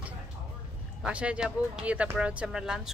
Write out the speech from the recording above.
বাসায় যাব, গিয়ে তারপর হচ্ছে আমরা লাঞ্চ।